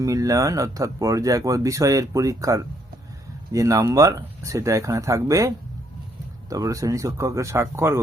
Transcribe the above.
মূল্যায়ন অর্থাৎ পর্যায়ক্রমে বিষয়ের পরীক্ষার যে নাম্বার সেটা এখানে থাকবে। তারপরে শ্রেণী শিক্ষকের স্বাক্ষর।